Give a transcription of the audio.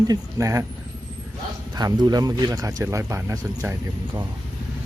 นะฮะ ถามดูแล้วเมื่อกี้ราคา 700 บาทน่าสนใจเดี๋ยวผมก็